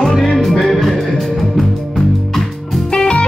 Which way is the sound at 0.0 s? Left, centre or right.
Centre.